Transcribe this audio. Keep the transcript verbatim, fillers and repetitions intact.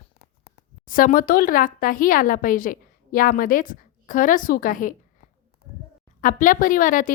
समतोल राखताही आला पाहिजे. यामध्येच खरं सुख आहे. आपल्या परिवारातील.